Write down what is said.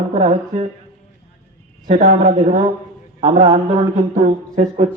করা হচ্ছে সেটা আমরা দেখব। আমরা আন্দোলন কিন্তু শেষ করছি।